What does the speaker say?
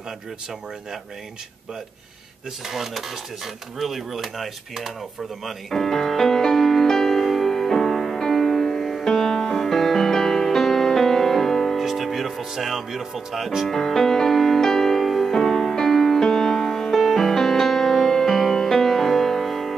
Somewhere in that range. But this is one that just is a really, really nice piano for the money. Just a beautiful sound, beautiful touch.